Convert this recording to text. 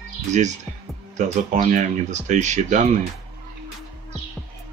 Здесь заполняем недостающие данные.